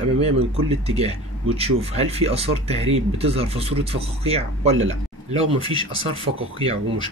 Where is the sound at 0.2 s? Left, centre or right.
Centre.